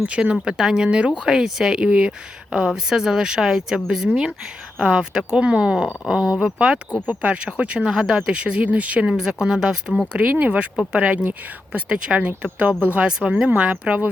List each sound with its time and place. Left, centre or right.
0.0 s speech: right
0.4 s speech: centre
0.9 s speech: right
1.3 s speech: centre
7.1 s speech: right
8.6 s speech: right
9.0 s speech: right
13.1 s speech: right
13.5 s speech: right